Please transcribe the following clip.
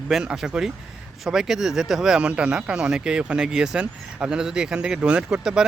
দেখবেন আশা করি। সবাইকে যেতে হবে এমনটা না, কারণ অনেকেই ওখানে গিয়েছেন। আপনারা যদি এখান থেকে ডোনেট করতে পারেন।